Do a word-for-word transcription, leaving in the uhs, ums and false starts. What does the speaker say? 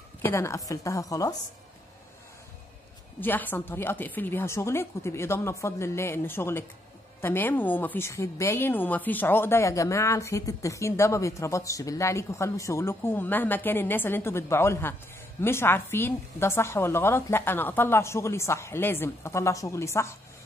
كده أنا قفلتها خلاص. دي أحسن طريقه تقفلي بيها شغلك وتبقي ضامنه بفضل الله ان شغلك تمام ومفيش خيط باين ومفيش عقده. يا جماعة الخيط التخين ده ما بيتربطش، بالله عليكم خلوا شغلكم مهما كان الناس اللي انتوا بتبيعوا لها مش عارفين ده صح ولا غلط، لا أنا اطلع شغلي صح، لازم اطلع شغلي صح.